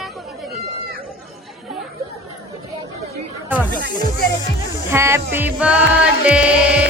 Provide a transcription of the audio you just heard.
Happy birthday.